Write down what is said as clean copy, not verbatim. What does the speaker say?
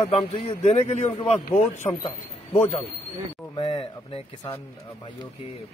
दाम चाहिए, देने के लिए उनके पास बहुत क्षमता, बहुत ज्यादा। तो मैं अपने किसान भाइयों की।